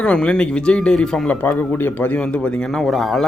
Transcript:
இன்றைக்கி விஜய் டெய்ரி ஃபார்மில் பார்க்கக்கூடிய பதிவு வந்து பார்த்திங்கன்னா ஒரு.